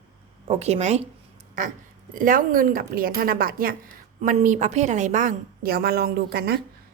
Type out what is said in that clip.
โอเคไหม อ่ะแล้วเงินกับเหรียญธนบัตรเนี่ยมันมีประเภทอะไรบ้าง เดี๋ยวมาลองดูกันนะ